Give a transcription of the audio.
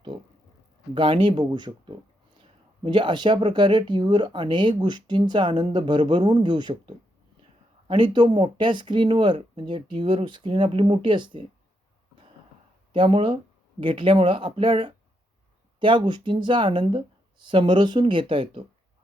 गाणी बघू शकतो. म्हणजे अशा प्रकारे टीव्हीवर अनेक गोष्टींचा आनंद भरभरून घेऊ शकतो. आणि तो मोठ्या स्क्रीनवर, म्हणजे टीव्हीवर स्क्रीन आपली मोठी असते, त्यामुळं घेतल्यामुळं आपल्या त्या गोष्टींचा आनंद समरसून घेता येतो.